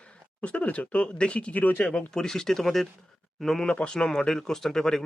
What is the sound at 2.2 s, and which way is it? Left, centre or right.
Speech, centre.